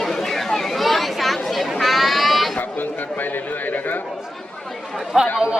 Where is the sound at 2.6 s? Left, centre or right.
Left.